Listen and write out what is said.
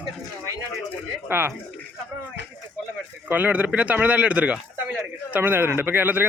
ആ, കൊല്ലം എടുത്തിട്ട് പിന്നെ തമിഴ്നാട്ടിൽ എടുത്തിരിക്കാം. തമിഴ്നാട്ടിലുണ്ട്. ഇപ്പോൾ കേരളത്തിലേക്ക്.